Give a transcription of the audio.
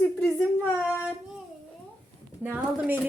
Sürprizim var. Ne aldım?